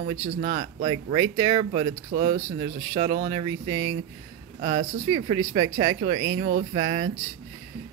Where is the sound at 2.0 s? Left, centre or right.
Right.